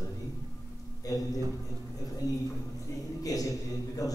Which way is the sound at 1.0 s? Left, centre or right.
Left.